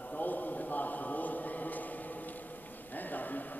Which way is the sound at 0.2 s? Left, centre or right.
Left.